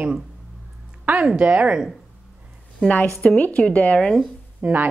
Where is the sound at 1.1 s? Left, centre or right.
Right.